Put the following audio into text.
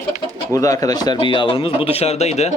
Burada arkadaşlar bir yavrumuz. Bu dışarıdaydı.